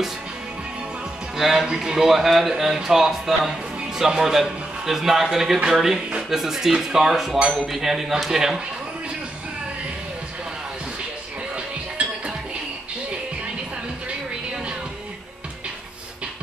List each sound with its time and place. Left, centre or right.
1.3 s a man's voice: centre
11.5 s music: right